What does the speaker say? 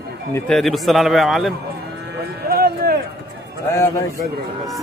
النتايه دي بالصلاة على النبي يا معلم.